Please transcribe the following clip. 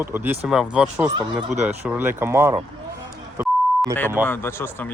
От якщо в мене в 26-му не буде Chevrolet Camaro, то не Camaro. Та я думаю, в 26-му.